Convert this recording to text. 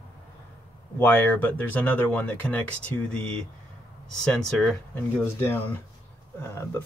wire, but there's another one that connects to the sensor and goes down. But